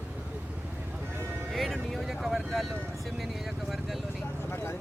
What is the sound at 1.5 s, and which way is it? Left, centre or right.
Vehicle, centre.